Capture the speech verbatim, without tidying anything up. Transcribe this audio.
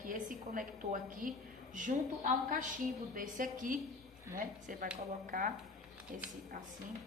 Esse conector aqui junto a um cachimbo desse aqui, né? Você vai colocar esse assim.